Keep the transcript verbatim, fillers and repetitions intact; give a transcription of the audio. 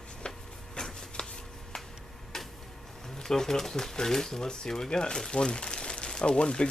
Let's open up some screws and let's see what we got. There's one, oh, one big